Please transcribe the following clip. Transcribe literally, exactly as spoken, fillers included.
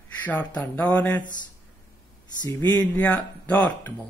Shakhtar Donetsk, Siviglia, Dortmund.